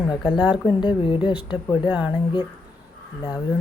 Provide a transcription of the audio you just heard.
നിങ്ങൾക്കെല്ലാവർക്കും എന്റെ വീഡിയോ ഇഷ്ടപ്പെടുകയാണെങ്കിൽ എല്ലാവരും.